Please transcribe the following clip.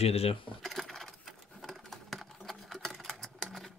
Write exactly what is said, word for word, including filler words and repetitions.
Edeceğim.